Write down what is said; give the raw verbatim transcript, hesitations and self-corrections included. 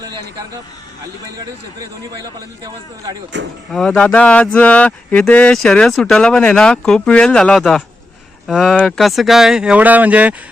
आणि कारण का हल्ली बैलगाडी क्षेत्र आहे, दोन्ही बैला पळाली तेव्हाच तर गाडी होती. अ, दादा, आज अ, इथे शर्यत सुटायला पण आहे ना खूप वेळ झाला होता. अ, कसं काय एवढा म्हणजे?